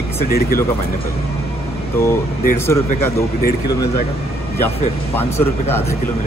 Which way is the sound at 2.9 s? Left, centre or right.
Left.